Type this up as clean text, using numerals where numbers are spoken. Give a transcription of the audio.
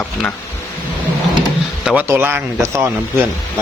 นะ แต่ว่าตัวล่างมันจะซ่อนนะเพื่อน